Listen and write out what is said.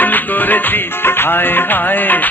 করেছি, হায় হায়।